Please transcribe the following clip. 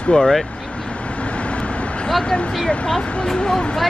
School, all right? Welcome to your possible new home.